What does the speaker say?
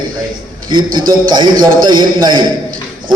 की तिथं काही करता येत नाही.